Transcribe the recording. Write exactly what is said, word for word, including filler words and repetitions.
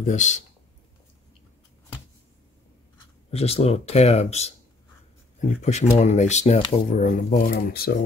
This, there's just little tabs, and you push them on and they snap over on the bottom. So.